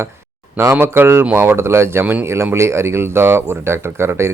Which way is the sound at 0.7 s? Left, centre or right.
Right.